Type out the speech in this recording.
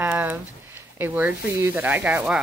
Have a word for you that I got while